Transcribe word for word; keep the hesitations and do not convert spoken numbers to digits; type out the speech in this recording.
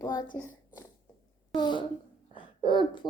Плачеш.